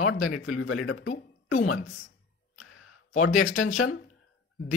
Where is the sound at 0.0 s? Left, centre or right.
Left.